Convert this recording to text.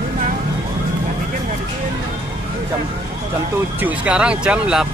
Jam 7, sekarang jam 8.